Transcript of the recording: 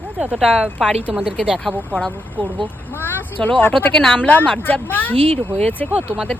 যতটা পারি তোমাদেরকে দেখাবো, করাবো, করবো। চলো অটো থেকে নামলাম, আর যা ভিড় হয়েছে গো, তোমাদের।